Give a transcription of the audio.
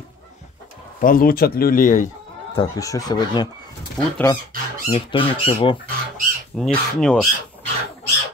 Получат люлей. Так, еще сегодня утро. Никто ничего не снес.